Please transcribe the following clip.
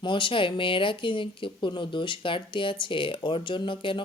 মশাই, মেয়েরা কি কোনো দোষ ঘাটতি আছে? ওর জন্য কেন?